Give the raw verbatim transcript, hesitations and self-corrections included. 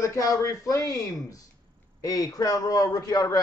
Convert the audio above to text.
The Calgary Flames, a Crown Royal rookie autograph.